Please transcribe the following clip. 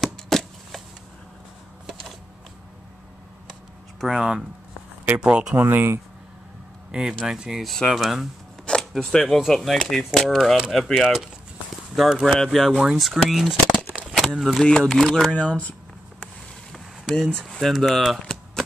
It's printed on April 28th, 1987. The state was up 1984 FBI dark red FBI warning screens. Then the video dealer announcement. Then the